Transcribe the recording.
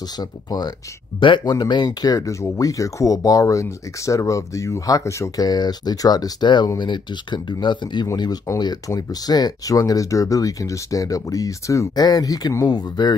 A simple punch. Back when the main characters were weaker, Kuwabara and etc. of the Yu Hakusho cast, they tried to stab him and it just couldn't do nothing, even when he was only at 20%, showing that his durability can just stand up with ease too. And he can move very